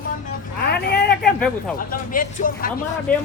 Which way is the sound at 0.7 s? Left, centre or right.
Left.